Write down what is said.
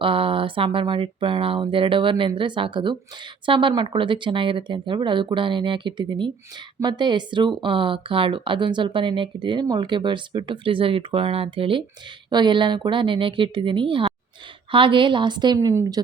Sambar ಮಾಡಿಟ್ಬಿಡೋಣ, 1-2 hour ನೆಂದರೆ ಸಾಕದು, ಸಾಂಬಾರು ಮಾಡ್ಕೊಳ್ಳೋದಕ್ಕೆ ಚೆನ್ನಾಗಿರುತ್ತೆ ಅಂತ ಹೇಳ್ಬಿಟ್ಟು ಅದು ಕೂಡ ನೆನೆ ಹಾಕಿಟ್ಟಿದ್ದೀನಿ. ಮತ್ತು ಹೆಸ್ರು ಕಾಳು ಅದೊಂದು ಸ್ವಲ್ಪ ನೆನೆ ಹಾಕಿಟ್ಟಿದ್ದೀನಿ, ಮೊಳಕೆ ಬಡಿಸ್ಬಿಟ್ಟು ಫ್ರೀಝರ್ಗೆ ಇಟ್ಕೊಳ್ಳೋಣ ಅಂಥೇಳಿ ಇವಾಗ ಎಲ್ಲನೂ ಕೂಡ ನೆನೆಯೋಕೆ ಇಟ್ಟಿದ್ದೀನಿ. ಹಾಗೆ ಲಾಸ್ಟ್ ಟೈಮ್ ನಿಮ್ಮ ಜೊತೆ.